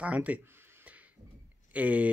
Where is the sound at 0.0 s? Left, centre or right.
Right.